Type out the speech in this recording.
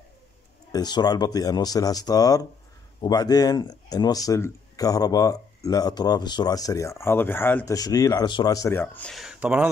السرعة البطيئة نوصلها star، وبعدين نوصل كهرباء لأطراف السرعة السريعة. هذا في حال تشغيل على السرعة السريعة. طبعا هذا.